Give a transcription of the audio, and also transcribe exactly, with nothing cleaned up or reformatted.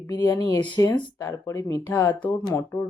Biryani essence, তারপরে মিঠা আতর, মটর।